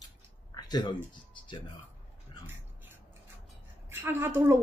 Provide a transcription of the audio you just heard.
这条鱼简单啊。咔咔都搂。